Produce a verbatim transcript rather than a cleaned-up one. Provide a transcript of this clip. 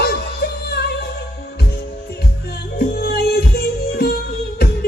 ใจ เจ็บกายเสียง